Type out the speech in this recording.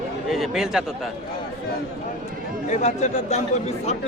এই যে বেলচা তোতা। এই বাচ্চাটার দাম পড়বে।